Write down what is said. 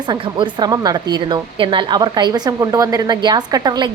സംഘം ഒരു ശ്രമം നടത്തിയിരുന്നു. എന്നാൽ അവർ കൈവശം കൊണ്ടുവന്നിരുന്ന ഗ്യാസ് കട്ടറിലെ